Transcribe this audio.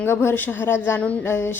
रंगभर शहरात जाणून.